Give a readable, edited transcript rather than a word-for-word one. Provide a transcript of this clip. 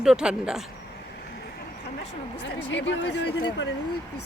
ঠান্ডা। ঠান্ডার সময় বুঝতেন। ওইখানে করেন।